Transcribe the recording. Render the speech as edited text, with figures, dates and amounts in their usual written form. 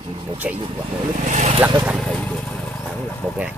Một sĩ hoặc nửa lít là cái cầm cự được khoảng là một ngày.